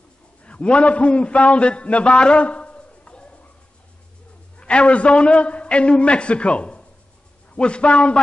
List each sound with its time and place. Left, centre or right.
0.4 s a man's voice: left
4.6 s a man's voice: left